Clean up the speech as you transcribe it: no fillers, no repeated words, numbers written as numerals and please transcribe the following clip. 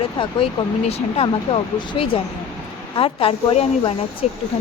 থাকো এই কম্বিনেশানটা আমাকে অবশ্যই জানিও। আর তারপরে আমি বানাচ্ছি একটুখানি।